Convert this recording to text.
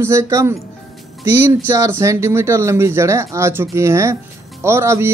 से कम 3-4 सेंटीमीटर लंबी जड़ें आ चुकी हैं और अब।